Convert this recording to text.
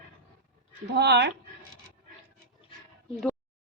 ধর।